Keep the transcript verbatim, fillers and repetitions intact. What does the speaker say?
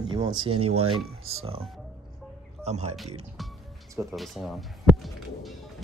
You won't see any white, so I'm hyped, dude. Let's go throw this thing on.